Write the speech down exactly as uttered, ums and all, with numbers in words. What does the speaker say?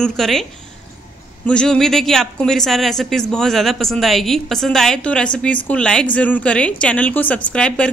करें। मुझे उम्मीद है कि आपको मेरी सारी रेसिपीज़ बहुत ज़्यादा पसंद आएगी। पसंद आए तो रेसिपीज़ को लाइक ज़रूर करें, चैनल को सब्सक्राइब कर।